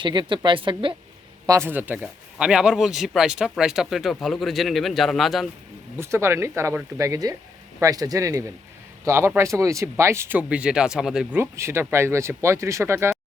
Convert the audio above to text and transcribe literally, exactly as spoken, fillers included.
সেক্ষেত্রে প্রাইস থাকবে পাঁচ হাজার টাকা। আমি আবার বলছি প্রাইসটা, প্রাইসটা আপনি একটু ভালো করে জেনে নেবেন। যারা না জান, বুঝতে পারেননি, তারা আবার একটু ব্যাগে যেয়ে প্রাইসটা জেনে নেবেন। তো আবার প্রাইসটা বলে দিচ্ছি, বাইশ চব্বিশ যেটা আছে আমাদের গ্রুপ, সেটার প্রাইস রয়েছে পঁয়ত্রিশশো টাকা।